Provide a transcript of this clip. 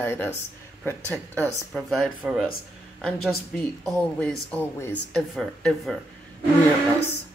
Guide us, protect us, provide for us, and just be always, always, ever, ever near us.